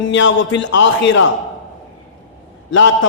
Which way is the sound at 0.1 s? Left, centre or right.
Left.